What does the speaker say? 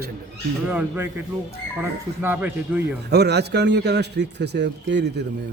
હવે હર્ષભાઈ કેટલું કડક સૂચના આપે છે જોઈએ. હવે રાજકારણીઓ ક્યાં સ્ટ્રિક્ટ થશે, કઈ રીતે તમે?